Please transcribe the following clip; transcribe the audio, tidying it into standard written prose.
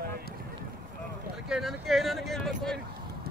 And again, and again, and again.